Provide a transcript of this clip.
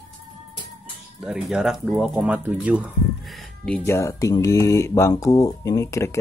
Dari jarak 2,7 di tinggi bangku ini kira-kira.